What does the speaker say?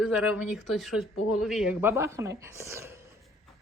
Зараз мені хтось щось по голові як бабахне.